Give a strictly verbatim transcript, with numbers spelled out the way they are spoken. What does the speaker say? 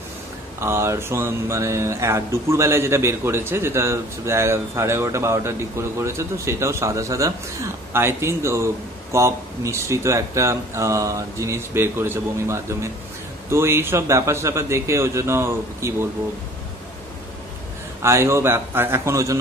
আর মানে আর দুপুরবেলায় যেটা বের করেছে, যেটা সাড়ে এগারোটা বারোটার দিক করে করেছে, তো সেটাও সাদা সাদা, I think কফ মিশ্রিত একটা জিনিস বের করেছে বমির মাধ্যমে। তো এইসব ব্যাপার স্যাপার দেখে ওই জন্য কি বলবো, I hope এখন ওই জন্য।